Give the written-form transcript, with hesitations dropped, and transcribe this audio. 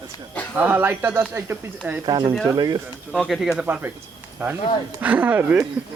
হ্যাঁ হ্যাঁ, লাইটটা জাস্ট একটু পিছে দিয়ে। কারণ চলে গেছে। ওকে, ঠিক আছে, পারফেক্ট। আরে।